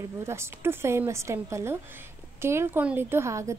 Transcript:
ಹೇಳ್ಬೋದು. ಅಷ್ಟು famous temple. ಕೇಳ್ಕೊಂಡಿದ್ದು ಆಗುತ್ತೆ.